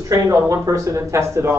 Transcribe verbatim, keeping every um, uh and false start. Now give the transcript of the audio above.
Trained on one person and tested on.